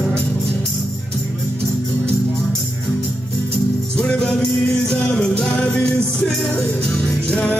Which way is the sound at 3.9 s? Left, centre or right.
Centre.